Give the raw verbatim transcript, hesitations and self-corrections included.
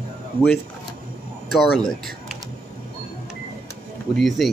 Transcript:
with garlic. What do you think?